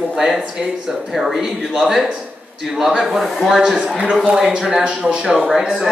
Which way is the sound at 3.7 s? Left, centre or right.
Right.